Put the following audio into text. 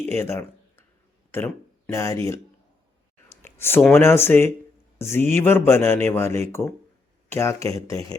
ഏതാണ്? ഉത്തരം നാരിയൽ. സോനാ say sewer ബനാനെ വാലെ കോ ക്യാ കഹത്തെ ഹെ?